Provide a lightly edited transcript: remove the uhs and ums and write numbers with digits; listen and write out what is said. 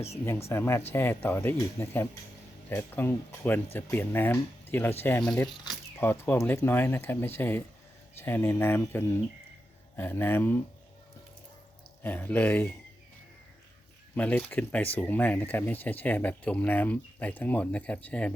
ยังสามารถแช่ต่อได้อีกนะครับ แต่ต้องควรจะเปลี่ยนน้ำที่เราแช่เมล็ดพอท่วมเล็กน้อยนะครับ ไม่ใช่แช่ในน้ำจน น้ำ เลย เมล็ดขึ้นไปสูงมากนะครับ ไม่ใช่แช่แบบจมน้ำไปทั้งหมดนะครับ แช่